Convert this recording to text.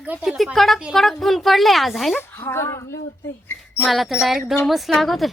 किती कडक कडक ऊन पडले आज, आहे ना? मला तर डायरेक्ट दमच लागत.